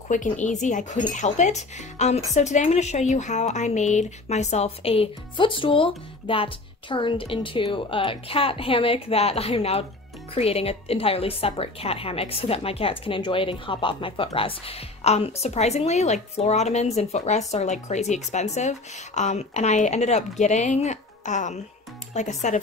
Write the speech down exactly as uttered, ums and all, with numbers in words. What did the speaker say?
Quick and easy, I couldn't help it. Um, so today I'm gonna show you how I made myself a footstool that turned into a cat hammock that I'm now creating an entirely separate cat hammock so that my cats can enjoy it and hop off my footrest. Um, surprisingly, like floor ottomans and footrests are like crazy expensive. Um, and I ended up getting um, like a set of